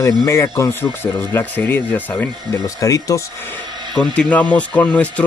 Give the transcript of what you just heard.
De Mega Construx de los Black Series, ya saben, de los caritos. Continuamos con nuestro